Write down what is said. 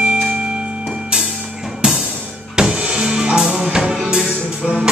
I don't have to listen from.